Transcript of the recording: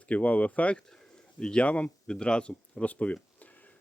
Такий вау-ефект, я вам відразу розповім.